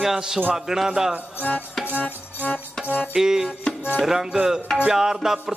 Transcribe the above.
سہاگناں دا ایہہ رنگ پیار دا۔